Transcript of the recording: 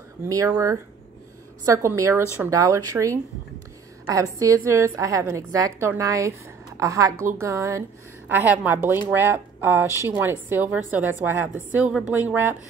Mirror, circle mirrors from Dollar Tree. I have scissors. I have an X-Acto knife, a hot glue gun. I have my bling wrap. She wanted silver, so that's why I have the silver bling wrap.